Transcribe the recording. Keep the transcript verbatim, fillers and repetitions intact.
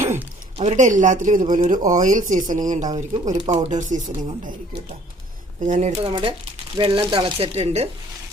അവരുടെ എല്ലാത്തിലും ഇതുപോലെ ഒരു ഓയിൽ സീസണിങ് ഉണ്ടാവുമായിരിക്കും, ഒരു പൗഡർ സീസണിങ് ഉണ്ടായിരിക്കും കേട്ടോ. അപ്പോൾ ഞാൻ എടുത്ത് നമ്മുടെ വെള്ളം തിളച്ചിട്ടുണ്ട്.